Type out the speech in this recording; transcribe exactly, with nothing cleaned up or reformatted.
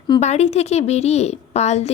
বাড়ি থেকে বেরিয়ে পাল।